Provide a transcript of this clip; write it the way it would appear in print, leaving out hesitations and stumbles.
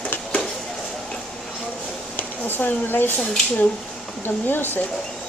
Also in relation to the music.